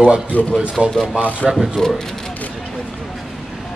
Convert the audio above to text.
Go up to a place called the Mass Repertory.